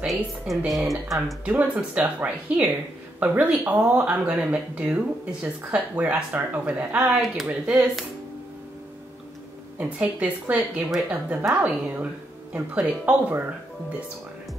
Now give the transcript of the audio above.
Face, and then I'm doing some stuff right here, but really all I'm gonna do is just cut where I start over that eye, get rid of this, and take this clip, get rid of the volume, and put it over this one.